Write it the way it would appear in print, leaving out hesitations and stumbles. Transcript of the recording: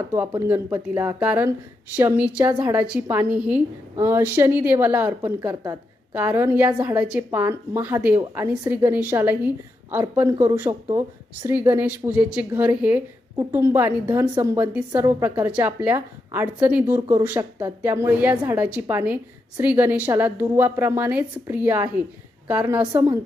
आपण गणपतीला, कारण शमीच्या झाडाची पाने ही शनिदेवाला अर्पण करतात. कारण या झाडाचे पान महादेव आणि श्री गणेशालाही अर्पण करू शकतो. श्री गणेश पूजेचे घर हे कुटुंब आणि धन संबंधित सर्व प्रकारच्या आपल्या अडचणी दूर करू शकतात. त्यामुळे या झाडाची पाने श्री गणेशाला दुर्वाप्रमाणेच प्रिय आहे. कारण असं म्हणतात.